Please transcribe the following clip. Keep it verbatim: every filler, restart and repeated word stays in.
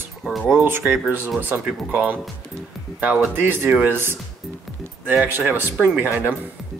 Or oil scrapers is what some people call them. Now what these do is they actually have a spring behind them.